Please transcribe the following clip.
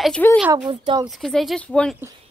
It's really hard with dogs because they just won't.